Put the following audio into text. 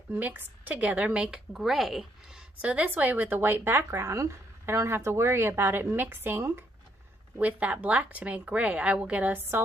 Mixed together make gray. So this way with the white background, I don't have to worry about it mixing with that black to make gray. I will get a